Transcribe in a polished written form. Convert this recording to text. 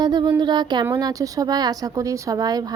বন্ধুরা, কেমন আছো সবাই? আশা করি সবাই।